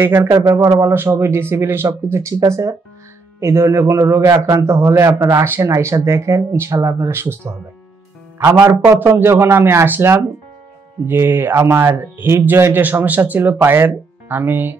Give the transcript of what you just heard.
এখানকার ব্যবহার ভালো, সবই ডিসিপ্লিন সবকিছু ঠিক আছে। এই ধরনের কোনো রোগে আক্রান্ত হলে আপনারা আসেন, আইসা দেখেন, ইনশাল্লাহ আপনারা সুস্থ হবেন। আমার প্রথম যখন আমি আসলাম, যে আমার হিপ জয়েন্টের সমস্যা ছিল পায়ের, আমি